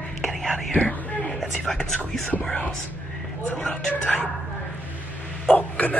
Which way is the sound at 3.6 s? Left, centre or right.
Left.